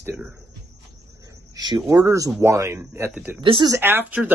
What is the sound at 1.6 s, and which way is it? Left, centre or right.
Speech, centre.